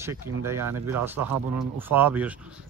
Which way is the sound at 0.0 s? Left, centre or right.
Centre.